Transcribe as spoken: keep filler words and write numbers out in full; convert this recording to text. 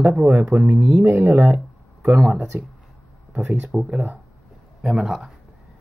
På, på en min e-mail, eller gør nogle andre ting på Facebook, eller hvad man har.